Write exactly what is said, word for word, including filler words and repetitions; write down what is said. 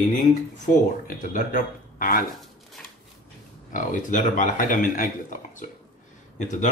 Training for يتدرب على، أو يتدرب على حاجة من أجل طبعا، sorry، يتدرب.